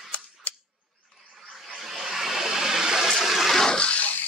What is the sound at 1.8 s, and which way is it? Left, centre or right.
Vehicle, centre.